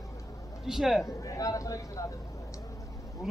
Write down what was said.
কিসের?